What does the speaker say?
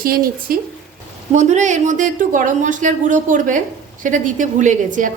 মিশিয়ে নিচ্ছি। বন্ধুরা, এর মধ্যে একটু গরম মশলার গুঁড়ো পড়বে, সেটা দিতে ভুলে গেছি।